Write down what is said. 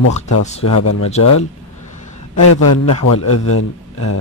مختص في هذا المجال. أيضا نحو الأذن.